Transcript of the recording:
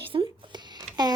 Geçtim.